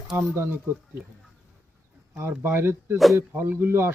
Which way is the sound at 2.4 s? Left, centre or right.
Right.